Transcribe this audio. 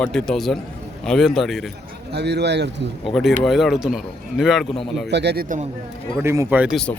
40,000. అవి ఎంత అడిగిరి? అవి 20 కడుతున్నారు. 1.25 అడుగుతున్నారు. నువ్వే ఆడుకున్నావు మళ్ళీ అవి? 30 అయితే ఇస్తాం అనుకో. 1.30 అయితే ఇస్తావు.